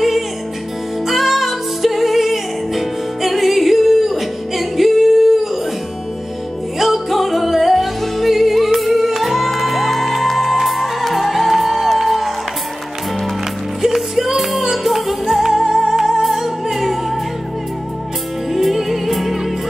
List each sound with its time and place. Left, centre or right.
1.0 s music: centre
6.8 s music: centre
13.9 s music: centre
18.5 s music: centre